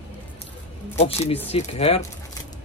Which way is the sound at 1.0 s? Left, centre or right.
Left.